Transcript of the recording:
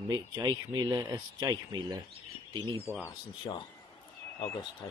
10,000 is 10,000 daoine bás anseo agus tá.